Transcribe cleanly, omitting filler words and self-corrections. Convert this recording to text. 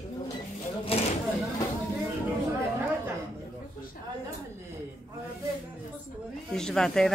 Ijj d baɛṭi.